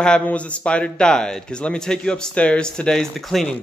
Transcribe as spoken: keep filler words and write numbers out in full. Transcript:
What happened was the spider died, because let me take you upstairs. Today's the cleaning.